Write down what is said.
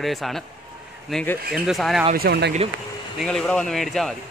ആണ്. നിങ്ങൾക്ക് എന്ത് സാധനം ആവശ്യമുണ്ടെങ്കിലും നിങ്ങൾ ഇവിടെ വന്ന് മേടിച്ചാൽ മതി.